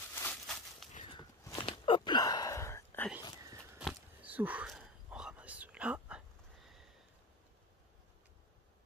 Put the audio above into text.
Hop là, allez, zou, on ramasse cela.